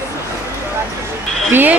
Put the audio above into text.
Пе.